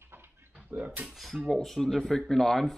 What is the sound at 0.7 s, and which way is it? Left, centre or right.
Speech, right.